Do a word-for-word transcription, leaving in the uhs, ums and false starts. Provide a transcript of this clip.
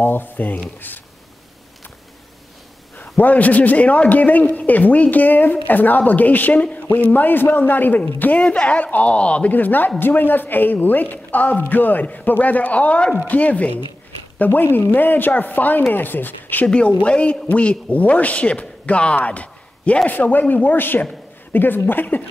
All things. Brothers and sisters, in our giving, if we give as an obligation, we might as well not even give at all, because it's not doing us a lick of good, but rather our giving, the way we manage our finances, should be a way we worship God. Yes, a way we worship. Because when,